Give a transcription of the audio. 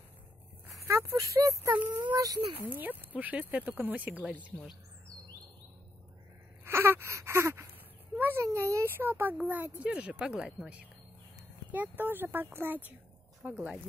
А пушисто можно? Нет, пушистое только носик гладить можно. Можно я еще погладить? Держи, погладь носик. Я тоже погладю. Погладь.